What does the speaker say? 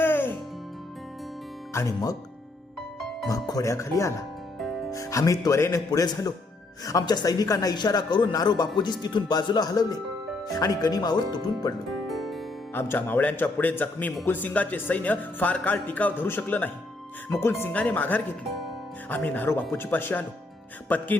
आणि मग मग घोड्याखाली आला. आम्ही त्वरेने पुढे झालो. आमच्या सैनिकांना इशारा करून नारो बापूजीच तिथून बाजूला हलवले आणि गनिमावर तुटून पडलो. आमच्या मावळ्यांच्या पुढे जखमी मुकुंदसिंगाचे सैन्य फार काळ टिकाव धरू शकलं नाही. मुकुंद सिंगाने माघार घेतली. आम्ही नारो बापूजी पाशी आलो. पत्की.